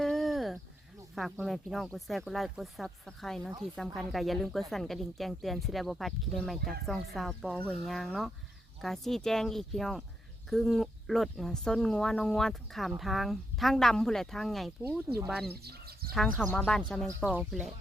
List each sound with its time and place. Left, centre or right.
0.0 s a sound: centre
1.1 s speech: centre
15.1 s speech: right
16.1 s speech: centre
16.6 s speech: centre